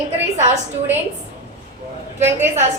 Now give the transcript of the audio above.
Encourage our students, to encourage our.